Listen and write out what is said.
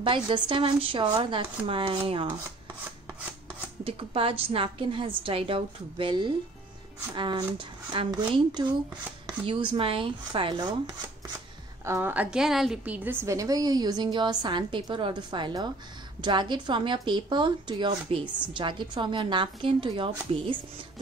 By this time I'm sure that my decoupage napkin has dried out well, and I'm going to use my filer. Again, I'll repeat this, whenever you're using your sandpaper or the filer, drag it from your paper to your base, drag it from your napkin to your base.